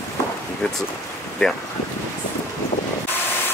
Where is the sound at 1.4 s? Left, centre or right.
Centre.